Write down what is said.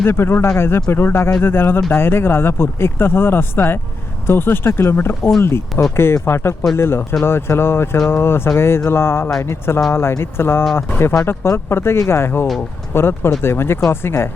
ते पेट्रोल टाकायचं, पेट्रोल टाकायचं, त्यानंतर डायरेक्ट राजापूर. एक तासाचा रस्ता आहे, 64 kilometre only. Okay, फाटक पडलेलं. चलो चलो चलो, सगळे चला, लाईनीत चला, लाईनीत चला. हे फाटक परत पडतंय की काय? हो, परत पडतंय, म्हणजे क्रॉसिंग आहे.